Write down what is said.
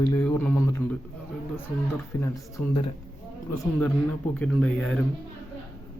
അതിൽ ഒരെണ്ണം വന്നിട്ടുണ്ട്. അതെന്താ? സുന്ദർ ഫിനാൻസ്, സുന്ദരൻ. ഇവിടെ സുന്ദരനെ പൊക്കിയിട്ടുണ്ട് 5000.